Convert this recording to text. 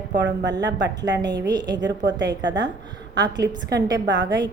పోవడం వల్ల బట్టలు అనేవి ఎగిరిపోతాయి కదా. ఆ క్లిప్స్ కంటే బాగా.